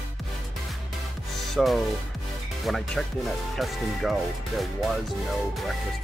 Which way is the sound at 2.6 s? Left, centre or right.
Centre.